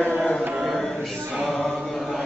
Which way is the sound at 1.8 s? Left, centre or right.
Centre.